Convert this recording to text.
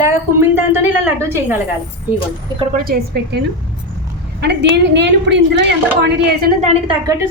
ఇలాగ కుమ్మిన దాంతో ఇలా లడ్డు చేయగలగాలి. ఇదిగోండి ఇక్కడ కూడా చేసి పెట్టాను. అంటే దీన్ని నేను ఇప్పుడు ఇందులో ఎంత క్వాంటిటీ వేసానో దానికి తగ్గట్టు.